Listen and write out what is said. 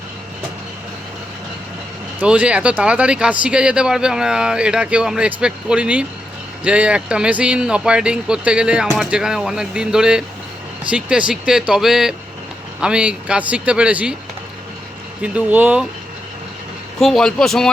তো যে এত তাড়াতাড়ি কাজ শিখে যেতে পারবে, আমরা এটা কেউ এক্সপেক্ট করিনি। যে একটা মেশিন অপারেটিং করতে গেলে আমার যেখানে অনেক দিন ধরে শিখতে শিখতে তবে আমি কাজ শিখতে পেরেছি, কিন্তু ও খুব অল্প সময়।